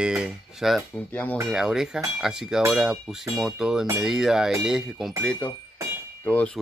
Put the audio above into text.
Ya punteamos la oreja, así que ahora pusimos todo en medida, el eje completo, todo su